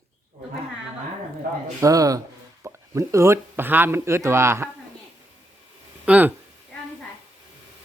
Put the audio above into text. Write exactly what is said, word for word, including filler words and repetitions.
ต้องไปหาบ่ เออ มันเอิดประหารมันเอิดแต่ว่า เออ ไปเอานี่ใส่